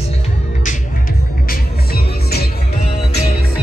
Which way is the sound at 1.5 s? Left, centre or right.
Left.